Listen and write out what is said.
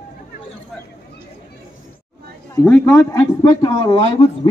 We can't expect our lives.